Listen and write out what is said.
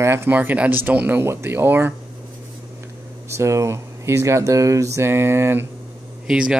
Aftermarket. I just don't know what they are. So he's got those, and he's got.